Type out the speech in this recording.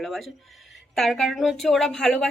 ভালোবাসে। তার কারণ হচ্ছে ওরা ভালোবাসে।